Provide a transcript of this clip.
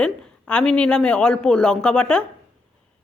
আমি নিলাম অল্প লঙ্কা বাটা।